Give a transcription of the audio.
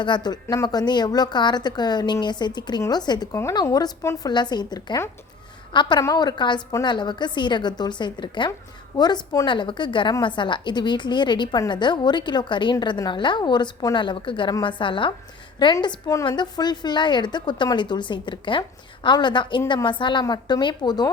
மிளகாத்தூள் நமக்கு வந்து எவ்வளோ காரத்துக்கு நீங்கள் சேர்த்திக்கிறீங்களோ சேர்த்துக்கோங்க. நான் ஒரு ஸ்பூன் ஃபுல்லாக சேர்த்துருக்கேன். அப்புறமா ஒரு 1/4 ஸ்பூன் அளவுக்கு சீரகத்தூள் சேர்த்துருக்கேன். ஒரு ஸ்பூன் அளவுக்கு கரம் மசாலா, இது வீட்லேயே ரெடி பண்ணது. 1 கிலோ கறின்றதுனால ஒரு ஸ்பூன் அளவுக்கு கரம் மசாலா, 2 ஸ்பூன் வந்து ஃபுல்லாக எடுத்து கொத்தமல்லி தூள் சேர்த்துருக்கேன். அவ்வளோதான். இந்த மசாலா மட்டுமே போதும்.